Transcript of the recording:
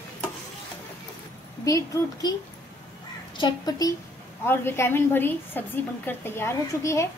Beetroot की चटपटी और विटामिन भरी सब्जी बनकर तैयार हो चुकी है।